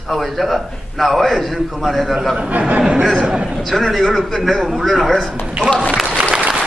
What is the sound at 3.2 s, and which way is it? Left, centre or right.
Speech, centre.